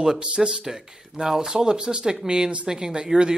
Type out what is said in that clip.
Solipsistic. Now, solipsistic means thinking that you're the